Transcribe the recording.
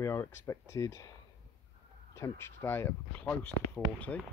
We are expected temperature today of close to 40.